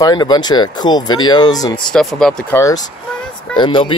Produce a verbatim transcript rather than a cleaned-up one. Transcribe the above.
Find a bunch of cool videos and stuff about the cars, and they'll be